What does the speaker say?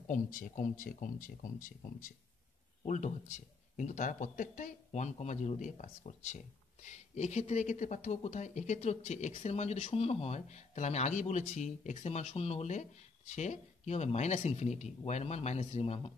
কমছে কমছে কমছে কমছে কমছে, উল্টো হচ্ছে, কিন্তু তারা প্রত্যেকটাই 1, 0 দিয়ে পাস করছে। এক্ষেত্রে পার্থক্য কোথায়? এক্ষেত্রে হচ্ছে এক্সের মান যদি শূন্য হয়, তাহলে আমি আগেই বলেছি এক্সের মান শূন্য হলে সে কী হবে? মাইনাস ইনফিনিটি, ওয়াইয়ের মান মাইনাস।